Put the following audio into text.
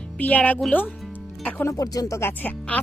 পেয়ারাগুলো এখনো পর্যন্ত গাছে।